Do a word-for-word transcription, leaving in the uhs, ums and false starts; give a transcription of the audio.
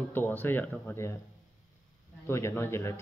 Tua xây dựng đâu họ thì tôi cho nó chỉ là.